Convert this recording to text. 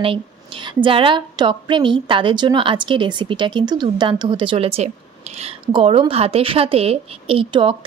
নেই। যারা টকপ্রেমী তাদের জন্য আজকে রেসিপিটা কিন্তু দুর্দান্ত হতে চলেছে। গরম ভাতের সাথে এই টক।